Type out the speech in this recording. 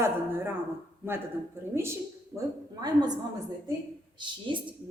Заданої рами методом переміщень ми маємо з вами знайти 6.